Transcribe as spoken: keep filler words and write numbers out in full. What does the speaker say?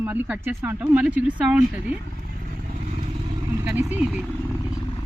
మళ్ళీ కట్ చేస్తూ ఉంటాము, మళ్ళీ చిగురుస్తూ ఉంటుంది. అందుకనేసి ఇవి.